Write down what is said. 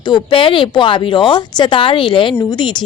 သူပဲတွေပွပြီးတော့ကြက်သားတွေလည်းနူးတီထိ။